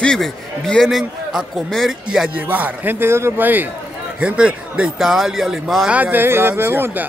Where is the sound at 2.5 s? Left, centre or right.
Right.